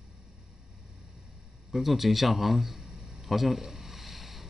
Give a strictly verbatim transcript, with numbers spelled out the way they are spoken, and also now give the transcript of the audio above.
跟这种景象好像好像。